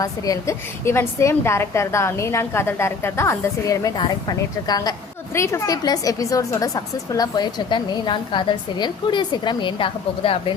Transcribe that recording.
சீரியலுக்கு even same director தான், நீ நான் காதல் டேரக்டர் தான் அந்த சீரியலுமே டைரக்ட் பண்ணிட்டு இருக்காங்க. 350+ எபிசோட்ஸோட சக்ஸஸ்ஃபுல்லாக போயிட்டு இருக்க நீ நான் காதல் சீரியல் கூடிய சீக்கிரம் எண்ட் ஆக போகுது அப்படின்னு.